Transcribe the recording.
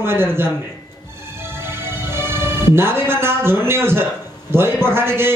लिएर जान्ने। नाभिमा नाल झोड्ने छ, धोई पखाले केही।